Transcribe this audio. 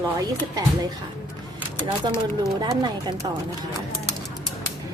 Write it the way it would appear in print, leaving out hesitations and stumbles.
128 เลยค่ะ เดี๋ยวเราจะมาดูด้านในกันต่อนะคะ